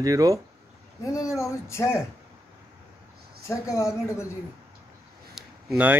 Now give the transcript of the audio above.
0। नहीं नहीं नहीं बाबू, 6 6 के बाद में 00। 9।